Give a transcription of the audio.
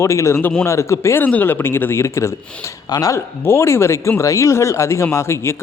போடியிலிருந்து மூணாருக்கு பேருந்துகள் அப்படிங்கிறது இருக்கிறது. ஆனால் போடி வரைக்கும் ரயில்கள் அதிகமாக இயக்க.